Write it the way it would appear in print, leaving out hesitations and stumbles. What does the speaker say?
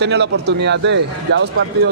Tenido la oportunidad de ya dos partidos.